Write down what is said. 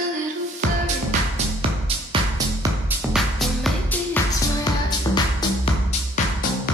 A little blurry, or maybe it's my eyes.